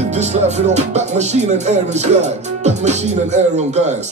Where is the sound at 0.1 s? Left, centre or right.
Right.